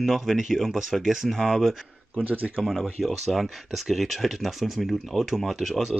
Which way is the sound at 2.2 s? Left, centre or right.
Right.